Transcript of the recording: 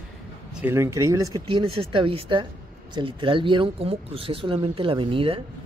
Sí, lo increíble es que tienes esta vista. O sea, literal, vieron cómo crucé solamente la avenida.